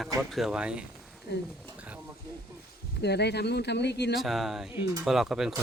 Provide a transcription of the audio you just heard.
คตเผื่อไว้ เออ ครับ เผื่อได้ทำนู่นทำนี่กินเนาะ ใช่ อืม เพราะเราก็เป็นคน